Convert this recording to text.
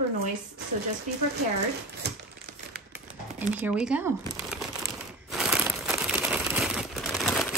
Noise, so just be prepared. And here we go.